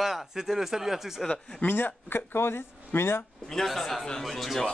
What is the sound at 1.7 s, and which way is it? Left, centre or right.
Speech, left.